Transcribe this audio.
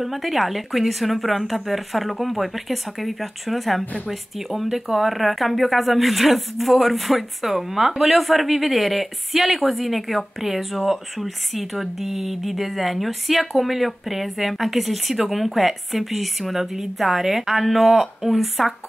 Il materiale, quindi sono pronta per farlo con voi perché so che vi piacciono sempre questi home decor, cambio casa, mi trasformo, insomma. Volevo farvi vedere sia le cosine che ho preso sul sito di Desenio, sia come le ho prese, anche se il sito comunque è semplicissimo da utilizzare, hanno un sacco.